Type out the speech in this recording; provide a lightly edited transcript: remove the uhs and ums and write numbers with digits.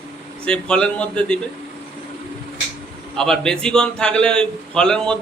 সেই ফলের মধ্যে দিবে। আবার বেশিক্ষণ থাকলে ওই ফলের মধ্যে।